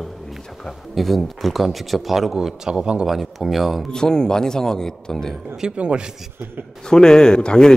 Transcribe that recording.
이 작가가. 이분 물감 직접 바르고 작업한 거 많이 보면 손 많이 상하겠던데요. 피부병 걸릴 수 있어요. 손에 당연히.